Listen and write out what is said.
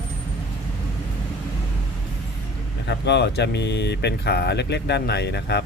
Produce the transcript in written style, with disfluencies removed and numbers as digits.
นะครับก็จะมีเป็นขาเล็กๆด้านในนะครับ